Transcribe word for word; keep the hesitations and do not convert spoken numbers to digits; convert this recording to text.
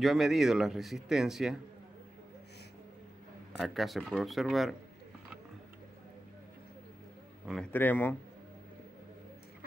Yo he medido la resistencia. Acá se puede observar un extremo.